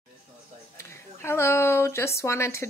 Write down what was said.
Hello, just wanted to